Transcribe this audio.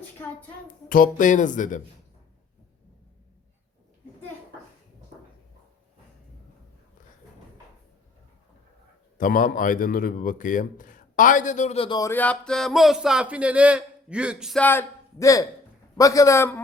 Çıkartacağız. Toplayınız dedim. Bitti. Tamam, Aydınur'u bir bakayım. Aydınur da doğru yaptı. Musa finali yükseldi. Bakalım.